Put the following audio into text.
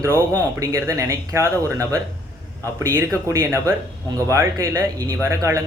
துரோகம் அப்படிங்கிறத நினைக்காத ஒரு நபர். அப்படி இருக்கக்கூடிய நபர் உங்கள் வாழ்க்கையில் இனி வர காலங்கள்.